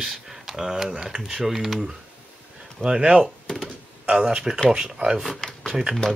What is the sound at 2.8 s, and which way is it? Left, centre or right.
Speech, right.